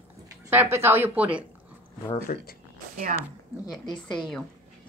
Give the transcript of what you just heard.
Perfect how you put it. Perfect. Yeah, they say you.